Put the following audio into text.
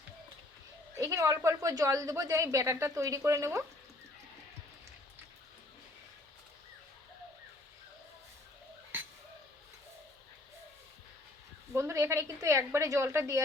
এখানে অল্প অল্প জল দেবো, দিয়ে আমি ব্যাটারটা তৈরি করে নেব। বন্ধুরা, এখানে কিন্তু একবারে জলটা দেওয়া।